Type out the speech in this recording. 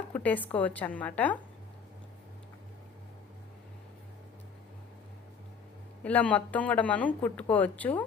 కుట్టేసుకోవచ్చు అనమాట. ఇలా మొత్తం కూడా మనం కుట్టుకోవచ్చు.